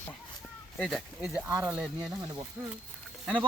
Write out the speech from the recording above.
এই দেখ, এই যে আড়ালে নিয়ে এলাম, এনে বল, এনে।